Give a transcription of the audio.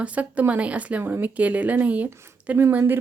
सक्त मनाई असल्यामुळे मी केलेलं नाही आहे. तर मी मंदिर.